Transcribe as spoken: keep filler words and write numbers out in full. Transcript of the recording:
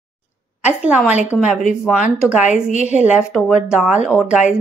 अस्सलाम वालेकुम एवरीवन। तो गाइज़ ये है लेफ़्ट ओवर दाल और गाइज़।